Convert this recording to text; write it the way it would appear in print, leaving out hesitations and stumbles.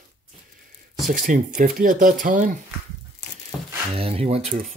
1650 at that time. And he went to